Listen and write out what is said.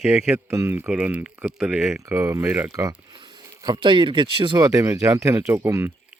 계획했던 그런 것들의 그 뭐랄까 갑자기 이렇게 취소가 되면 저한테는 조금.